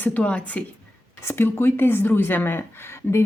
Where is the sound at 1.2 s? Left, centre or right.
Left.